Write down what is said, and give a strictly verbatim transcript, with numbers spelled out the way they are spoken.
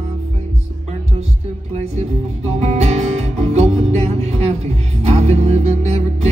My face, a burnt toast in place. If I'm going down, I'm going down happy. I've been living every day.